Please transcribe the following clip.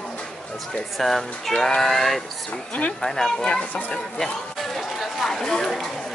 Let's get some dried sweet pineapple. Yeah, that sounds good. Yeah.